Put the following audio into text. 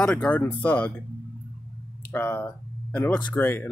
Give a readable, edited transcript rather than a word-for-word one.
Not a Garden Thug, and it looks great.